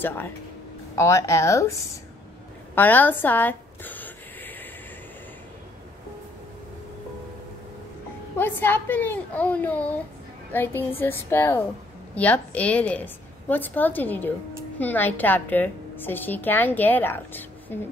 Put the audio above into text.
Jar. Or else? Or else I... What's happening? Oh no. I think it's a spell. Yup, it is. What spell did you do? I trapped her so she can't get out.